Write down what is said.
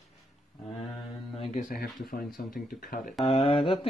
And I guess I have to find something to cut it. That